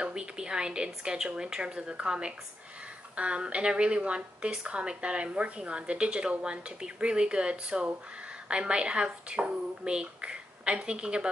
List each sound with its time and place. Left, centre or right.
0.0 s a woman's voice: centre